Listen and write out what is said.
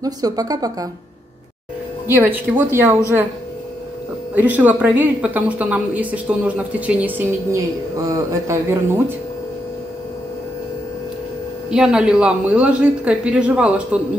Ну все, пока-пока. Девочки, вот я уже решила проверить, потому что нам, если что, нужно в течение 7 дней это вернуть. Я налила мыло жидкое, переживала, что